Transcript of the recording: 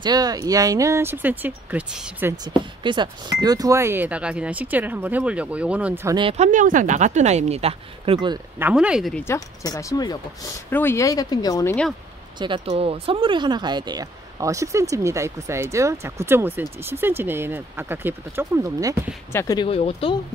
이 아이는 10cm? 그렇지, 10cm. 그래서 요 두 아이에다가 그냥 식재를 한번 해보려고. 요거는 전에 판매 영상 나갔던 아이입니다. 그리고 남은 아이들이죠. 제가 심으려고. 그리고 이 아이 같은 경우는요, 제가 또 선물을 하나 가야 돼요. 10cm입니다. 입구 사이즈. 자, 9.5cm, 10cm네. 얘는 아까 걔보다 조금 높네. 자, 그리고 요것도